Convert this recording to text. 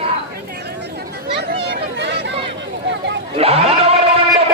నాలుగవ రౌండ్.